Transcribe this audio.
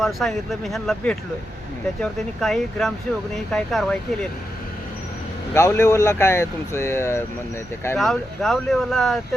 सांगितलं, मी ह्यांना भेटलोय, त्याच्यावर त्यांनी काही ग्रामसेवकने काही कारवाई केली नाही. गाव लेवलला काय आहे तुमचं म्हणणं आहे ते काय? गाव लेवलला.